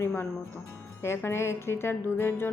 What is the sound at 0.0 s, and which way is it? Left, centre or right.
A woman's voice, left.